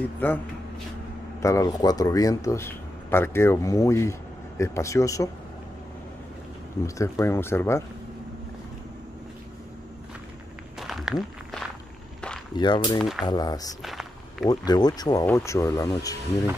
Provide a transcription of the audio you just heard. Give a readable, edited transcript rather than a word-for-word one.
Está a los cuatro vientos, parqueo muy espacioso, como ustedes pueden observar. Y abren a las de 8 a 8 de la noche. Miren.